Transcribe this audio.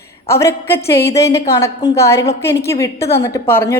അവരൊക്കെ ചെയ്തതിന്റെ കണക്കും കാര്യങ്ങളൊക്കെ എനിക്ക് വിട്ടു തന്നിട്ട് പറഞ്ഞു.